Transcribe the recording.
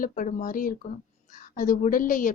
படுமாறு இருக்கணும். அது உடலில்.